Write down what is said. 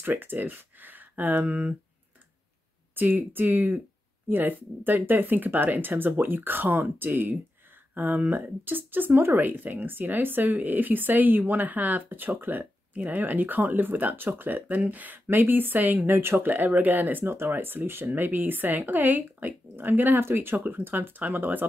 Restrictive. You know, don't think about it in terms of what you can't do. Just moderate things, you know. So if you say you want to have a chocolate, you know, and you can't live without chocolate, then maybe saying no chocolate ever again is not the right solution. Maybe saying, okay, I'm going to have to eat chocolate from time to time, otherwise I'll